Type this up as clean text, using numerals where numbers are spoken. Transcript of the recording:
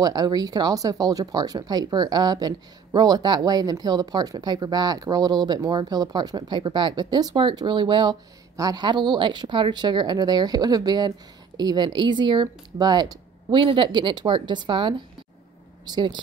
It over. You could also fold your parchment paper up and roll it that way and then peel the parchment paper back, roll it a little bit more and peel the parchment paper back. But this worked really well. If I'd had a little extra powdered sugar under there, it would have been even easier, but we ended up getting it to work just fine. I'm just going to